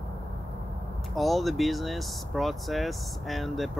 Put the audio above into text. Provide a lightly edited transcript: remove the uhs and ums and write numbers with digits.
All the business process and the